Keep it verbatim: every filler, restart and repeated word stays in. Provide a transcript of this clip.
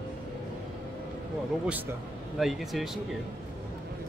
와, 로봇이다. 나 이게 제일 신기해요.